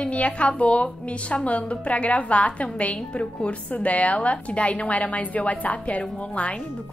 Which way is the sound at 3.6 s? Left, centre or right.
Left.